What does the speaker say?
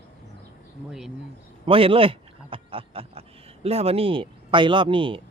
บ่เห็น บ่เห็นเลย ครับ แล้ววันนี้ไปรอบนี้